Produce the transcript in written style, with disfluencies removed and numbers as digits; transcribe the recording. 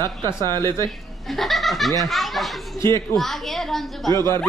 टक्कसँगले चाहिँ यहाँ केक उयो।